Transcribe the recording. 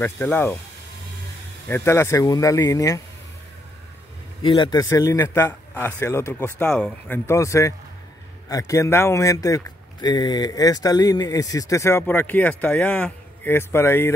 Este lado. Esta es la segunda línea. Y la tercera línea está hacia el otro costado. Entonces, aquí andamos, mi gente. Esta línea, y si usted se va por aquí hasta allá, es para ir.